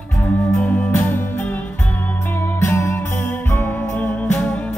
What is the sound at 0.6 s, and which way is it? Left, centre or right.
Music, centre.